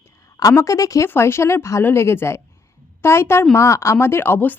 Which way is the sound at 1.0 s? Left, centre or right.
Left.